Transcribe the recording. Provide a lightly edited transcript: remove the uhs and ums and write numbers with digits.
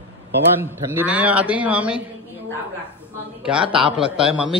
पवन, ठंडी नहीं आती है मम्मी? क्या ताप लगता है मम्मी?